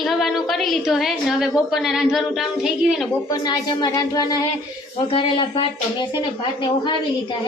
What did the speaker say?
હવાનો કરી લીધો હે ને હવે બપોરના રાંધવાનું ટાણું થઈ ગયું હે ને બપોરના આજે અમારે રાંધવાના હે વઘારેલા ભાત. તો મેં છે ને ભાતને ઓહાવી લીધા હે.